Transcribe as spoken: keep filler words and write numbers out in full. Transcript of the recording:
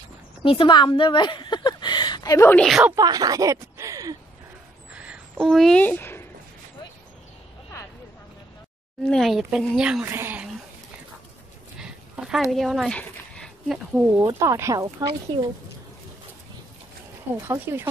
มีสบามด้วยไหม ไอ้พวกนี้เข้าป่าเห็ด อุ๊ย เหนื่อยเป็นอย่างแรง ขอถ่ายวิดีโอหน่อย เนี่ยโหต่อแถวเข้าคิว โหเข้าคิว